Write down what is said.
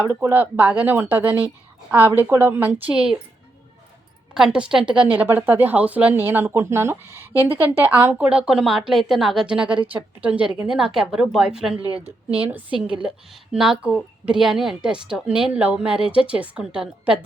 ఆవిడ కూడా బాగానే ఉంటుందని, ఆవిడ కూడా మంచి కంటెస్టెంట్గా నిలబడుతుంది హౌస్లో అని నేను అనుకుంటున్నాను. ఎందుకంటే ఆమె కూడా కొన్ని మాటలు అయితే నాగార్జున గారికి చెప్పడం జరిగింది. నాకు ఎవరు బాయ్ ఫ్రెండ్ లేదు, నేను సింగిల్, నాకు బిర్యానీ అంటే ఇష్టం, నేను లవ్ మ్యారేజే చేసుకుంటాను. పెద్ద.